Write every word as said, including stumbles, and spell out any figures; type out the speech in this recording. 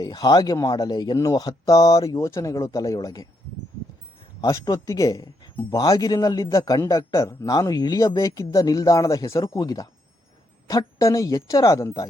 ಹಾಗೆ ಮಾಡಲೆ ಎನ್ನುವ ಹತ್ತಾರು ಯೋಚನೆಗಳು ತಲೆಯೊಳಗೆ. ಅಷ್ಟೊತ್ತಿಗೆ ಬಾಗಿಲಿನಲ್ಲಿದ್ದ ಕಂಡಕ್ಟರ್ ನಾನು ಇಳಿಯಬೇಕಿದ್ದ ನಿಲ್ದಾಣದ ಹೆಸರು ಕೂಗಿದ. ಥಟ್ಟನೆ ಎಚ್ಚರಾದಂತಾಯಿತು.